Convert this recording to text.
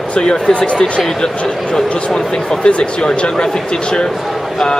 So you're a physics teacher, you do just one thing for physics. You're a geographic teacher.